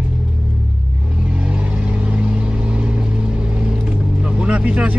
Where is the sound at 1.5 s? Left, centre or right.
Right.